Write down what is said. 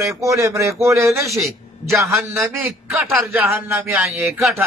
کولې مړې کولې نشي. جهنمی، کټر جهنمیان یې، کټر.